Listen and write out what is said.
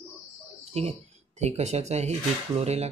ठीक आहे. हे कशाचं आहे? ही क्लोरेला.